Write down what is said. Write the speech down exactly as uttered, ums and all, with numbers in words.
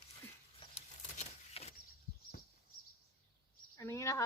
อันนี้นะคะ